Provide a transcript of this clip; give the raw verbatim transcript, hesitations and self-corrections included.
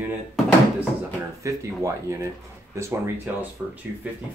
Unit. This is a hundred fifty watt unit. This one retails for two fifty.